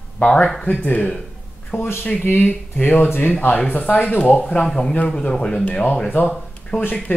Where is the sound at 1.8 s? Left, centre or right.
Left.